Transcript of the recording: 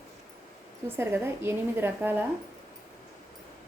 చూసారు కదా, 8 రకాల.